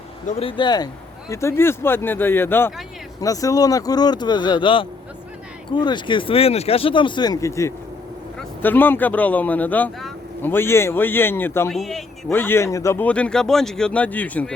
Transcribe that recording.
Добрий день. І тобі спать не дає, да? Конечно. На село, на курорт везе, да? До свиней. Курочки, свиночки. А що там свинки ті? Це ж мамка брала в мене, да? Да. Воєнні там був. Воєнні, да. Воєнні, да. Був один кабанчик і одна дівчинка.